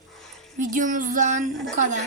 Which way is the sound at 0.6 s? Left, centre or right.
Right.